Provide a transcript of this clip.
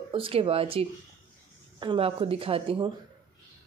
उसके बाद जी मैं आपको दिखाती हूँ।